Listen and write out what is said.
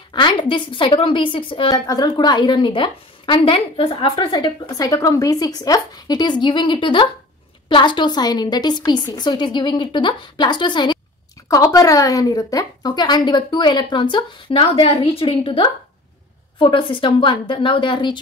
And this cytochrome B6, ಅದರಲ್ಲಿ ಕೂಡ iron ಇದೆ. And then after cytochrome B6F, it is giving it to the plastocyanin, that is PC. So it is giving it to the plastocyanin. Copper ಏನಿರುತ್ತೆ, okay, and ಇವಾಗ two electrons, ನಾವು they are reached into the photosystem 1. Now they are reached.